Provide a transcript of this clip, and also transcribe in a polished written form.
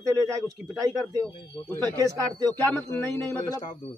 ले जाएगा, उसकी पिटाई करते हो, उस पर केस काटते हो, क्या मतलब? नहीं नहीं मतलब।